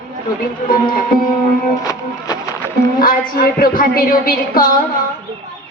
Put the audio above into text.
রবীন্দ্রনাথ ঠাকুর। আজি এ প্রভাতে রবির কর।